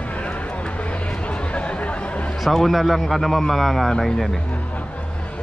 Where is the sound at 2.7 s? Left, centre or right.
Centre.